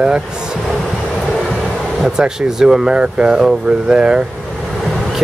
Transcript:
That's actually ZooAmerica over there.